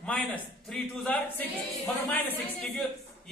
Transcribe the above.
Minus 3 2 are 6, मगर minus 6 क्योंकि।